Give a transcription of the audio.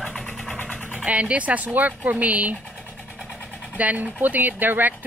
And this has worked for me than putting it direct.